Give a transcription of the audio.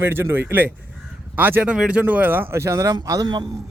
മേടിച്ചോണ്ട് പോയി അല്ലേ? ആ ചേട്ടൻ മേടിച്ചോണ്ട് പോയതാ. പക്ഷെ അന്നേരം അത്.